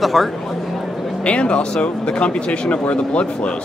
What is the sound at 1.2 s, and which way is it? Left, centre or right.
Speech, left.